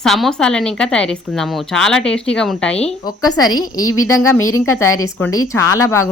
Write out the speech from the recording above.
సమోసాలను ఇంకా తయారు చేసుకుందాము. చాలా టేస్టీగా ఉంటాయి. ఒక్కసారి ఈ విధంగా మీరు ఇంకా తయారు చేసుకోండి, చాలా బాగుంటాయి.